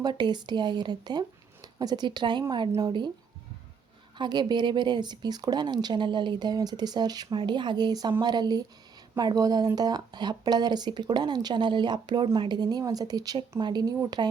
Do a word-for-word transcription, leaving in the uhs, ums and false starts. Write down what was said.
ಟೇಸ್ಟಿಯಾಗಿರುತ್ತೆ. ಒಂದ್ಸತಿ ಟ್ರೈ ಮಾಡಿ ನೋಡಿ. ಹಾಗೆ ಬೇರೆ ಬೇರೆ ರೆಸಿಪೀಸ್ ಕೂಡ ನನ್ನ ಚಾನಲಲ್ಲಿ ಇದ್ದಾವೆ, ಒಂದ್ಸತಿ ಸರ್ಚ್ ಮಾಡಿ. ಹಾಗೆ ಸಮ್ಮರಲ್ಲಿ ಮಾಡ್ಬೋದಾದಂಥ ಹಪ್ಪಳದ ರೆಸಿಪಿ ಕೂಡ ನನ್ನ ಚಾನಲಲ್ಲಿ ಅಪ್ಲೋಡ್ ಮಾಡಿದ್ದೀನಿ, ಒಂದ್ಸತಿ ಚೆಕ್ ಮಾಡಿ ನೀವು ಟ್ರೈ.